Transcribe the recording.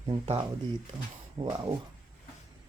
Yung tao dito. Wow.